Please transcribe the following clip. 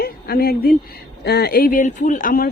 আমি একদিন এই বেলফুল আমার।